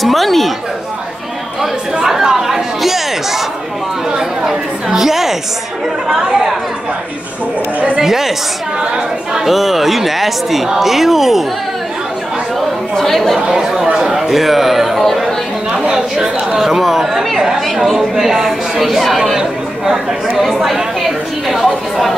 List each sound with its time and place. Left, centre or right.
0.0 s speech: centre
2.0 s chatter: centre
4.1 s chatter: centre
4.8 s a woman's voice: centre
8.0 s a woman's voice: centre
9.5 s speech: centre
12.9 s speech: centre
13.4 s speech: centre
15.9 s a woman's voice: centre